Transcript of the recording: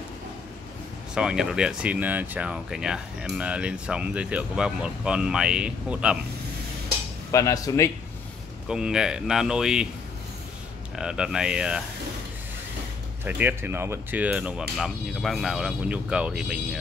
Sau Hoàng Nhà Đồ Điện xin chào cả nhà. Em lên sóng giới thiệu các bác một con máy hút ẩm Panasonic công nghệ Nanoe. Đợt này thời tiết thì nó vẫn chưa nồm ẩm lắm, nhưng các bác nào đang có nhu cầu thì mình